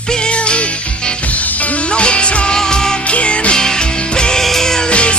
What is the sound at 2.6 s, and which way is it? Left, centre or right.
Music, centre.